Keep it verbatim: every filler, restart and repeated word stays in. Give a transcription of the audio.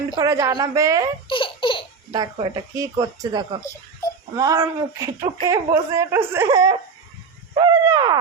করে জানাবে। দেখো এটা কি করছে, দেখো আমার মুখে টুকে বসে টসে।